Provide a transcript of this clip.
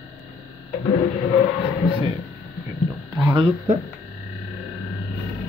Se parte.